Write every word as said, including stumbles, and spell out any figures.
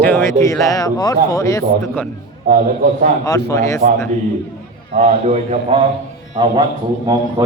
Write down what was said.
เจอเวทีแล้ว ออส โฟร์ เอส ทุกคน อ่าแล้วก็สร้างคุณงามความดีอ่าโดยเฉพาะอ่าวัตถุมงคล